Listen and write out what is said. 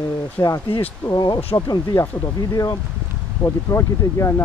θεατή, σε όποιον δει αυτό το βίντεο, ότι πρόκειται για ένα